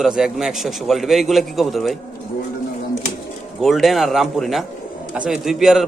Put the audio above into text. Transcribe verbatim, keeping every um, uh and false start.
আছে একদম একশো একশো কোয়ালিটি। ভাই, এইগুলো কি কবুতর ভাই? গোল্ডেন আর রামপুরি। গোল্ডেন আর রামপুরি না? আচ্ছা ভাই, দুই পেয়ারের।